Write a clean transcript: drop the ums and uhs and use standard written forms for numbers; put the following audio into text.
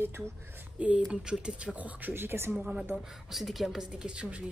Et tout. Et donc peut-être qu'il va croire que j'ai cassé mon ramadan. Ensuite, dès qu'il va me poser des questions, je vais.